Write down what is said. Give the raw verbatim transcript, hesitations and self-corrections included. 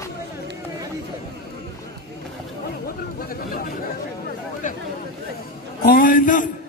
Og'aynilar.